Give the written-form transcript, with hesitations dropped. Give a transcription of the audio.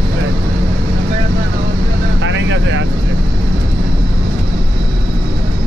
Turning আছে, আসছে।